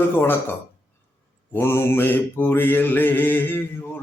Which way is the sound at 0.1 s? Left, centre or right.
Left.